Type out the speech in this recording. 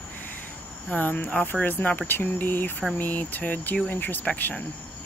Offers an opportunity for me to do introspection.